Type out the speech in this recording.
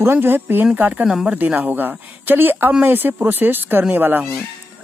तुरंत जो है पैन कार्ड का नंबर देना होगा। चलिए अब मैं इसे प्रोसेस करने वाला हूँ।